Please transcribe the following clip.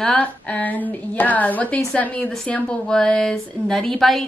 And yeah, what they sent me, the sample was Nutty Bite.